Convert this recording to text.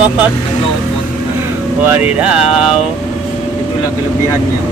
Wadidaw. Itulah kelebihannya.